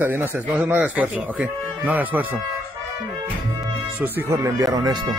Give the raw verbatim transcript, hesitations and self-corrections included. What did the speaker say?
Está bien, no, se- no, no haga esfuerzo, ok. No haga esfuerzo. Sus hijos le enviaron esto.